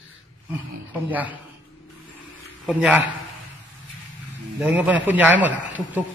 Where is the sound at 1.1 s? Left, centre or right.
Centre.